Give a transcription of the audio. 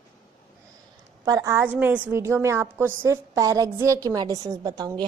पर आज मैं इस वीडियो में आपको सिर्फ पायरेक्सिया की मेडिसिन बताऊंगी।